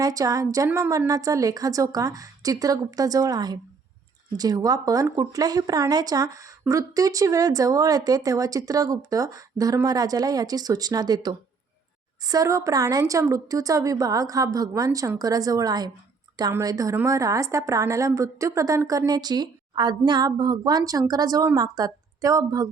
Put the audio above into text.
प्राण्याच्या जन्ममरणाचा लेखाजोखा चित्रगुप्ताजवळ आहे. जेव्हा पण कुठल्याही प्राण्याच्या मृत्यूची वेळ जवळ येते तेव्हा चित्रगुप्त धर्मराजाला याची सूचना देतो. सर्व प्राण्यांच्या मृत्यूचा विभाग हा भगवान शंकराजवळ आहे. त्यामुळे धर्मराज त्या प्राण्याला मृत्यू प्रदान करण्याची आज्ञा भगवान शंकराजवळ मागतात. तेव्हा.